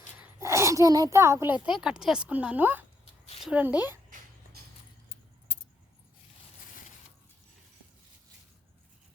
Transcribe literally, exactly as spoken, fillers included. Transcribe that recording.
నేనైతే ఆకులు అయితే కట్ చేసుకున్నాను చూడండి.